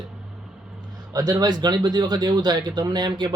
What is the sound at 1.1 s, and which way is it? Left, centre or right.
Speech, right.